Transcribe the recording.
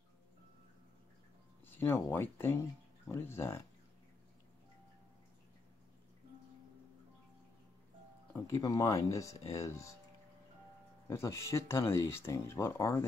See that white thing? What is that? Now keep in mind, there's a shit ton of these things. What are they?